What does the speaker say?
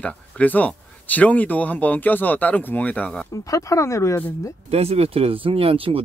그래서 지렁이도 한번 껴서 다른 구멍에다가 좀 팔팔한 애로 해야 되는데? 댄스 배틀에서 승리한 친구.